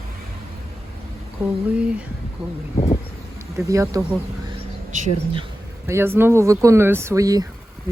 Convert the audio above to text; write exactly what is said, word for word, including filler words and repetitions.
Коли, коли? дев'ятого червня. А я знову виконую свої.